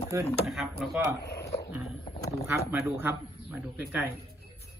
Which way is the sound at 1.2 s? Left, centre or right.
Left.